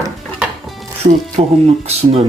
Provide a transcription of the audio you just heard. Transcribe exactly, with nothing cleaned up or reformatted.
Şu tohumlu kısımlarını